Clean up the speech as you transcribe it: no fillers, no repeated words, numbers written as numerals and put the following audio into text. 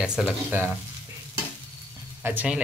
कैसा लगता है, अच्छा ही।